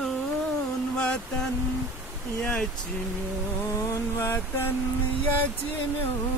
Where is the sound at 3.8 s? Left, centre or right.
Left.